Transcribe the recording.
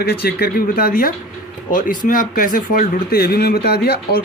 Check करके भी बता दिया, और इसमें आप कैसे फॉल्ट ढूंढते हैं ये भी मैं बता दिया, और।